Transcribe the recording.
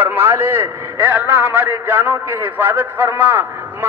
फरमा ले। ए अल्लाह हमारी जानों की हिफाजत फरमा।